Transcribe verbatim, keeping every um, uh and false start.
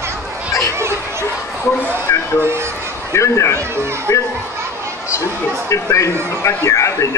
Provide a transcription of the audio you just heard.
Được nếu nhà viết sử dụng cái tên của tác giả thì.